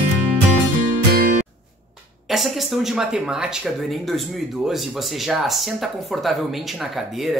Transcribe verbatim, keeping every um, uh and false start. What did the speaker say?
Essa questão de matemática do Enem dois mil e doze, você já senta confortavelmente na cadeira.